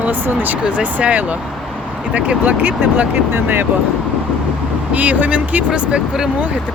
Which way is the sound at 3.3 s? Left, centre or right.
Right.